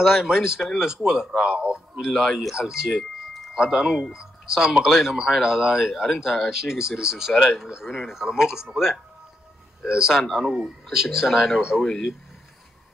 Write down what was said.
Idhahdaa minuskan in laysku wada raaco ilaa iyo halkee. Hadda anugu saan maqlayna, maxaa idhahdaa, arrintaa aa sheegaysa ra-iisul wasaaraha iyo madaxweynuhu inay kala mowqif noqdeen. Saan anugu ka shakisanahayna waxa weeye.